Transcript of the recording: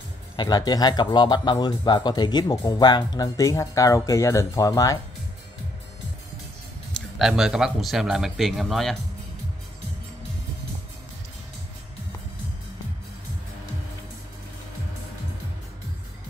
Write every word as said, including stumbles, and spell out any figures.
Hoặc là chơi hai cặp loa bass ba mươi và có thể ghép một con vang nâng tiếng hát karaoke gia đình thoải mái. Đây mời các bác cùng xem lại mặt tiền em nói nha.